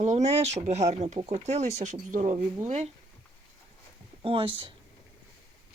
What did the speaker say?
Головне, щоб гарно покотилися, щоб здорові були. Ось.